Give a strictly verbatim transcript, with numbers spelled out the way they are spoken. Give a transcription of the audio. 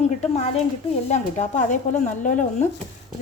കിട്ടും, മാലയും കിട്ടും, എല്ലാം കിട്ടും. അപ്പോൾ അതേപോലെ നല്ലപോലെ ഒന്ന്.